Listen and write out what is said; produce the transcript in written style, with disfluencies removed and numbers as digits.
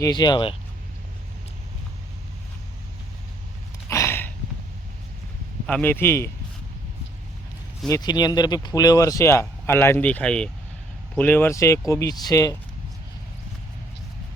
છે હવે. આ મેથીની અંદર બી ફુલેવર છે. આ લાઈન દેખાય એ ફુલેવર છે, કોબીજ છે.